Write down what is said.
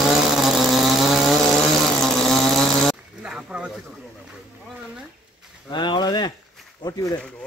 அவ்வளோதான், ஓட்டி விடு.